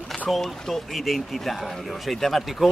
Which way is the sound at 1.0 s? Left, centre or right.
Centre.